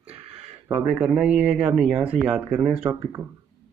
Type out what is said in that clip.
तो आपने करना ये है कि आपने यहाँ से याद करना है इस टॉपिक को।